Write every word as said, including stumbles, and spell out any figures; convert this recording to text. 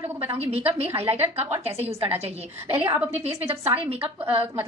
लोगों को बताऊंगी मेकअप में हाइलाइटर कब और कैसे यूज करना चाहिए। पहले आप अपने फेस पे जब सारे मेकअप मतलब।